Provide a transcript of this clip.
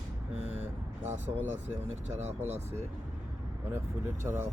গাছ অকল আছে, অনেক চারা অকল আছে, অনেক ফুলের চারা।